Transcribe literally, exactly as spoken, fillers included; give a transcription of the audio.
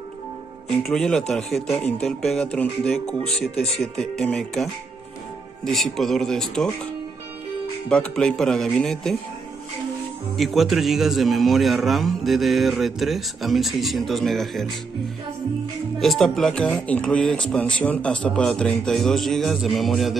Incluye la tarjeta Intel Pegatron D Q siete siete M K, disipador de stock, backplate para gabinete y cuatro gigas de memoria RAM D D R tres a mil seiscientos megahertz. Esta placa incluye expansión hasta para treinta y dos gigas de memoria.